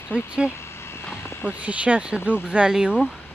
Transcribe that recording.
Здравствуйте. Вот сейчас иду к заливу.